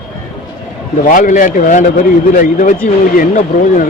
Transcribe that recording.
இந்த வாள் விளையாட்டு விளையாண்ட பிறகு இதை வச்சு இவங்களுக்கு என்ன பிரயோஜனம்?